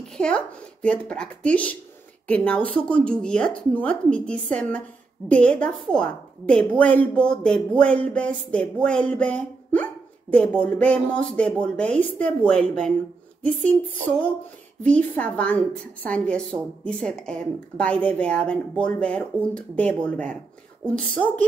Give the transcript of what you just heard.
Her wird praktisch genauso konjugiert, nur mit diesem D davor. Devuelvo, devuelves, devuelve. Devolvemos, devolvéis, devuelven. Die sind so wie verwandt, sagen wir so, diese beiden Verben, volver und devolver. Und so